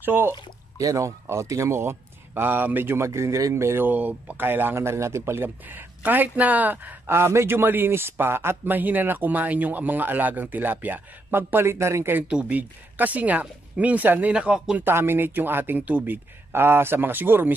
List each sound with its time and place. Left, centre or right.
0.0 s speech: right
0.3 s a sound: right
1.2 s speech: right
3.1 s speech: right
3.5 s speech: right
3.8 s speech: right
7.1 s speech: right
12.3 s speech: right
14.3 s speech: centre
14.8 s speech: right
16.5 s speech: right